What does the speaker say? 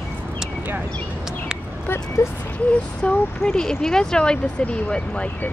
Yeah. But the city is so pretty. If you guys don't like the city, you wouldn't like this.